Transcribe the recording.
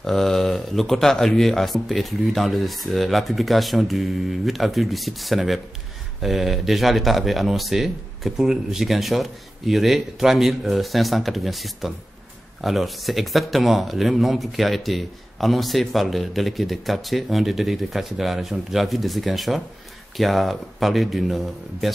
Le quota alloué à peut être lu dans la publication du 8 avril du site Seneweb. Déjà, l'État avait annoncé que pour Ziguinchor, il y aurait 3586 tonnes. Alors, c'est exactement le même nombre qui a été annoncé par le délégué de quartier, un des délégués de quartier de la région de la ville de Ziguinchor, qui a parlé d'une baisse.